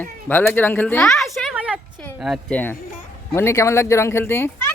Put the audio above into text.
ভালো লাগছে রং খেলতে? হ্যাঁ, সেই মজা হচ্ছে। আচ্ছা, মুন্নি কেমন লাগছে রং খেলতে?